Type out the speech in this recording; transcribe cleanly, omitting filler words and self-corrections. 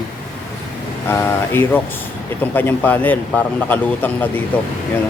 Aerox. Itong kanyang panel parang nakalutang na dito. Yun, oh.